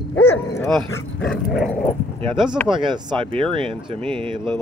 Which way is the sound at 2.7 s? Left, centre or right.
Centre.